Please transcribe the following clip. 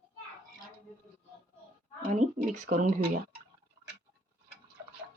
आणि मिक्स करून घेऊया.